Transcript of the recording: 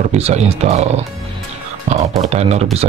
Bisa install Portainer, bisa